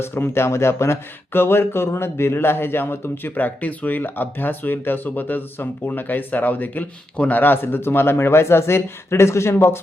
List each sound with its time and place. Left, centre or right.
0.0 s speech: left